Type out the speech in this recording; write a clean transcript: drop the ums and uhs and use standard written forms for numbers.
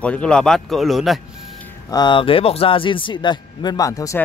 Có những cái loa bass cỡ lớn đây. Ghế bọc da zin xịn đây, nguyên bản theo xe.